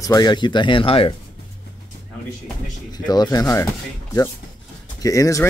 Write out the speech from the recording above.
That's why you got to keep that hand higher. Now initiate, initiate. Keep the left hand higher. Yep. Get in his range.